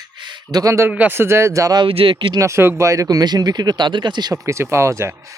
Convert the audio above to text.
দোকানদারের কাছে যায়, যারা ওই যে কীটনাশক বা এরকম মেশিন বিক্রি করে তাদের কাছে সব কিছু পাওয়া যায়।